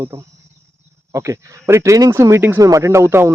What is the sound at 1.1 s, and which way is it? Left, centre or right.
Speech, right.